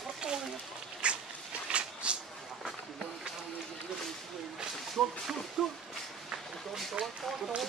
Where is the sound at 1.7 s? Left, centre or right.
Right.